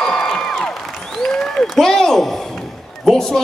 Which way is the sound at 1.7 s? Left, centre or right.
Centre.